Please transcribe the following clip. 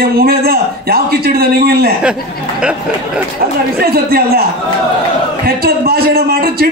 ಉಮೇದ ಯಾವ ಕಿಚ್ಚಿಡ್ದ ನೀವು ಇಲ್ಲ ಅಲ್ಲ, ವಿಷಯ ಸತ್ಯ ಅಲ್ಲ. ಹೆಚ್ಚೊತ್ತು ಭಾಷಣ ಮಾಡ್ರೆ.